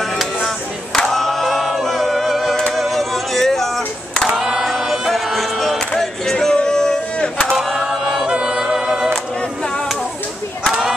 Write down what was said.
Our world, yeah.